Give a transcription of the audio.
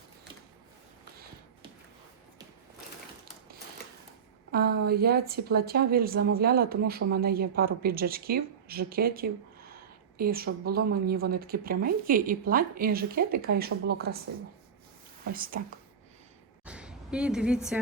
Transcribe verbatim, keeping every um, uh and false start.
Я ці плаття більш замовляла, тому що в мене є пару піджачків, жакетів. І щоб було мені вони такі пряменькі, і плать, і жакетика, і щоб було красиво. Ось так. І дивіться.